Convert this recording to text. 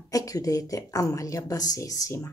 E chiudete a maglia bassissima.